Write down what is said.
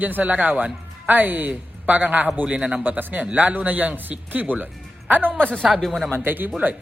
Dyan sa larawan ay parang hahabulin na ng batas ngayon. Lalo na yang si Quiboloy. Anong masasabi mo naman kay Quiboloy?